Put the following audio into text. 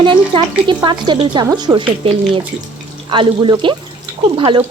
আমি 4 থেকে 5 টেবিল চামচ সর্ষের তেল নিয়েছি। আলুগুলোকে খুব ভালো।